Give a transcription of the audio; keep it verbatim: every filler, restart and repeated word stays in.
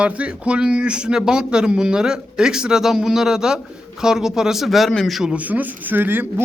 Artı kolinin üstüne bantlarım bunları. Ekstradan bunlara da kargo parası vermemiş olursunuz. Söyleyeyim. Bu